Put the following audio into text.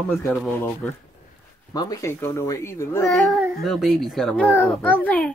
Mama's got to roll over. Mama can't go nowhere either. Little baby's got to roll over.